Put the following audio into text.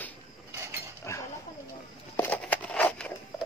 (no speech)